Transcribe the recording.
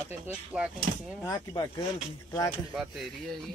Tem duas placas em cima. Ah, que bacana, que placa. Bateria aí.